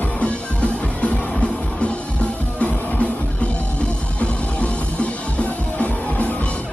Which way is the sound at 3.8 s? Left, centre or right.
Left.